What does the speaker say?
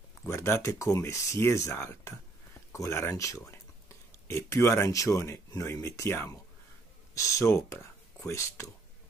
Guardate come si esalta con l'arancione. E più arancione noi mettiamo sopra questo.